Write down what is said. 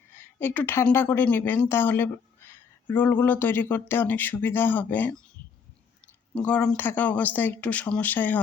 একটু ঠান্ডা করে নেবেন, তাহলে রোলগুলো তৈরি করতে অনেক সুবিধা হবে। গরম থাকা অবস্থায় একটু সমস্যাই হবে।